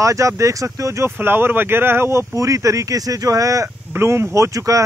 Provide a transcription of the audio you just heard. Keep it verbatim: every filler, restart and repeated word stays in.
आज आप देख सकते हो जो फ्लावर वगैरह है वो पूरी तरीके से जो है ब्लूम हो चुका है।